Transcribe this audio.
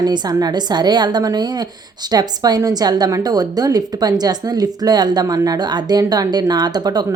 అనేసి అన్నాడు. సరే వెళ్దామని స్టెప్స్ పై నుంచి వెళ్దామంటే వద్దు, లిఫ్ట్ పనిచేస్తుంది, లిఫ్ట్లో వెళ్దాం అన్నాడు. అదేంటో అండి, నాతో పాటు ఒక